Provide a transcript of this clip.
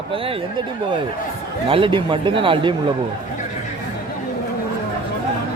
அப்பதான் எந்த டீம் போகாது, நல்ல டீம் மட்டும்தான் 4 டீம் உள்ள போகும்.